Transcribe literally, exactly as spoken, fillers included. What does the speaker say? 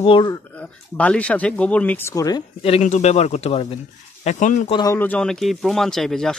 গোবর বালির সাথে গোবর মিক্স করে এটা কিন্তু ব্যবহার করতে পারবেন। এখন কথা হলো যে অনেকেই প্রমাণ চাইবে যে।